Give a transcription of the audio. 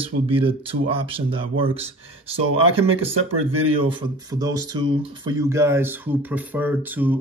Will be the two option that works. So I can make a separate video for those two, for you guys who prefer to